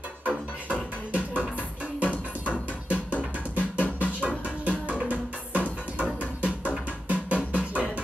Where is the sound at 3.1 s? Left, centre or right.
Right.